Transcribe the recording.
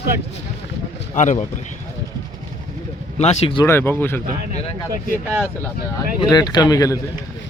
अरे बापरे, नाशिक जोडा आहे, बघू शकता. रेट कमी केले ते.